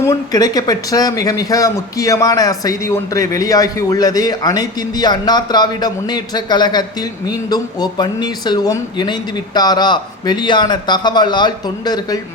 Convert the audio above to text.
முன் கிடைக்கப்பெற்ற மிக மிக முக்கியமான செய்தி ஒன்று வெளியாகி உள்ளது. அனைத்திந்திய அண்ணா திராவிட முன்னேற்ற கழகத்தில் மீண்டும் ஓ பன்னீர்செல்வம் இணைந்து விட்டாரா? வெளியான தகவலால் தொண்டர்கள்